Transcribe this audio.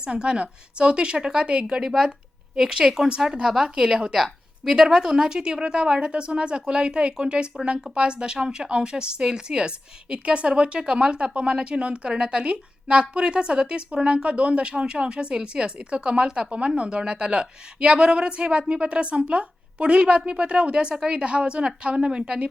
संघानं 34 षटकात 1 गडी बाद 159 धावा केल्या होत्या. विदर्भात उन्हाची तीव्रता वाढत असून आज अकोला इथं 39.5 अंश सेल्सिअस इतक्या सर्वोच्च कमाल तापमानाची नोंद करण्यात आली. नागपूर इथं 37.2 अंश सेल्सिअस इतकं कमाल तापमान नोंदवण्यात आलं. याबरोबरच हे बातमीपत्र संपलं. पुढील बातमीपत्र उद्या सकाळी 10 वाजून 58 मिनिटांनी.